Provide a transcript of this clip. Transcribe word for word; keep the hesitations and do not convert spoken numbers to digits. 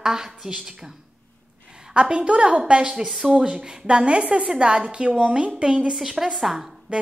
Artística. A pintura rupestre surge da necessidade que o homem tem de se expressar.